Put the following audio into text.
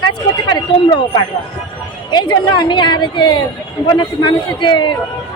কাজ করতে পারে, তোমরাও পারবা। এই জন্য আমি আর এই যে বন্যার্থী মানুষের যে।